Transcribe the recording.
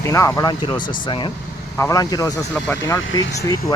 பார்த்தீங்கன்னா avalanche roses தாங்க. Avalanche ரோசஸில் பார்த்தீங்கன்னா பீச் ஸ்வீட்.